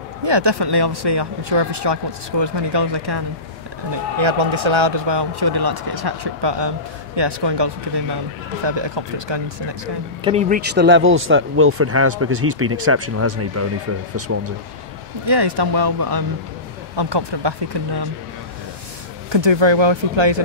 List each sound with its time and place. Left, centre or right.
0.2 s speech: right
4.2 s speech: right
10.2 s speech: centre
15.2 s speech: right
16.9 s speech: right
19.3 s speech: right